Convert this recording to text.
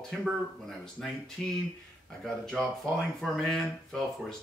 Timber when I was 19. I got a job falling for a man, fell for his